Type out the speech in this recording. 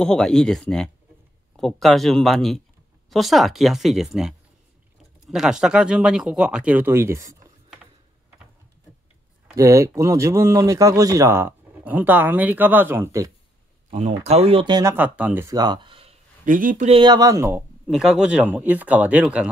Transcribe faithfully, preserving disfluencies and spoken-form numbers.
方がいいですね。こっから順番に。そしたら開きやすいですね。だから下から順番にここ開けるといいです。で、この自分のメカゴジラ、本当はアメリカバージョンって、あの、買う予定なかったんですが、レディープレイヤーワンのメカゴジラもいつかは出るかな。